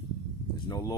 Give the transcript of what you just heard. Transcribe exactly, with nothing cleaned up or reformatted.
There's no